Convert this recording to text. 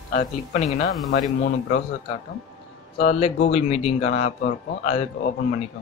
அதை கிளிக் பண்ணிங்கன்னா இந்த மாதிரி 3 ப்ரௌசர் காட்டும். ஸோ அதில் கூகுள் மீட்டிங்க்கான ஆப்பும் இருக்கும், அதுக்கு ஓப்பன் பண்ணிக்கோங்க.